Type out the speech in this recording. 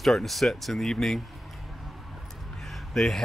Starting to set in the evening. They